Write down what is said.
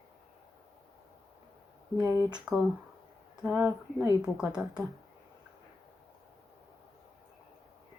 Jajeczko, tak, no i półka tarta.